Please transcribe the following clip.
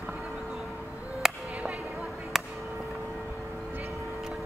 Idemo doma. Eva je imela taj.